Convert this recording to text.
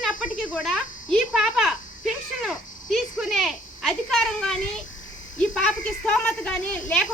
అప్పటికీ కూడా ఈ పాప పెన్షన్ తీసుకునే అధికారం కానీ ఈ పాపకి స్తోమత కానీ లేకుండా.